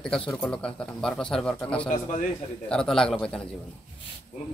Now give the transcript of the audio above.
থেকে শুরু করলো কাজ, তারা 12টা 12:30 কাজ, তারা তো লাগলো পাইতো না জীবন।